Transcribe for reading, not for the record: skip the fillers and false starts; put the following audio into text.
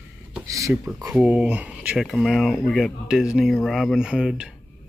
Super cool. Check them out. We got Disney Robin Hood.